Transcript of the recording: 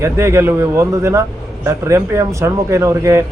ಗೆದ್ದೇ ಗೆಲ್ಲುವೆ ಒಂದು ದಿನ. Doctor MPM ಷಣ್ಮುಖಯ್ಯನವರಿಗೆ.